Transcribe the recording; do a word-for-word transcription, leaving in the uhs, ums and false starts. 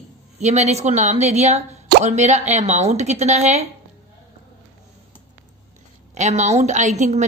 ये मैंने इसको नाम दे दिया। और मेरा अमाउंट कितना है, amount I think.